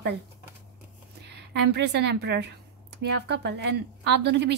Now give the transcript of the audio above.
Empress and Emperor, we have couple, and आप दोनों के बीच।